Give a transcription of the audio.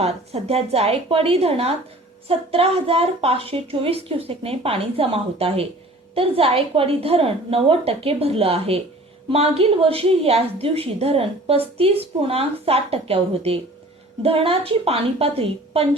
सध्या जायकवाडी धरणात 17,524 क्युसेकने पाणी जमा होत आहे, तर जायकवाडी धरण 90% भरलं आहे. मागील वर्षी याच दिवशी धरण 35.7 टक्क्यावर होते. धरणाची पाणी पातळी.